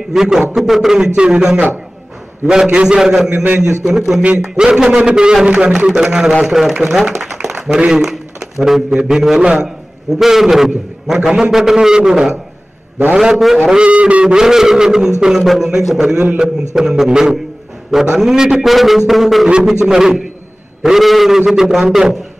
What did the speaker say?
మీకు హక్కు పత్రం ఇచ్చే విధంగా ఇవాళ కేసీఆర్ గారు నిర్ణయం చేసుకొని కొన్ని కోట్ల మంది ప్రజానీకానికి తెలంగాణ రాష్ట్ర వ్యాప్తంగా మరి దీనివల్ల ఉపయోగం జరుగుతుంది. మన ఖమ్మం పట్టణంలో కూడా దాదాపు 67,000 ఇళ్లకు మున్సిపల్ నెంబర్లు ఉన్నాయి. ఇంకో 10,000 ఇళ్లకు మున్సిపల్ నెంబర్లు లేవు. వాటన్నిటికి కూడా మున్సిపల్ నెంబర్లు వేయించి మరి పేదవాళ్ళు నివసించే ప్రాంతం.